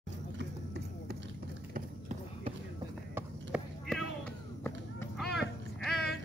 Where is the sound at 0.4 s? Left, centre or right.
Right.